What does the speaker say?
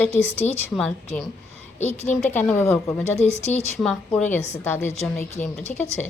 একটি stitch mark cream. এই ক্রিমটা কেন ব্যবহার করবেন? যাদের স্টিচ মার্ক পড়ে গেছে তাদের জন্য এই ক্রিমটা, ঠিক আছে?